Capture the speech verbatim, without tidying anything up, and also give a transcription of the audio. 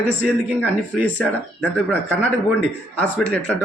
ఆరోగ్యశ్రీ ఎందుకు ఇంకా అన్ని ఫ్రీ ఇస్తాడా? దాంట్లో ఇప్పుడు కర్ణాటక పోండి, హాస్పిటల్ ఎట్లా.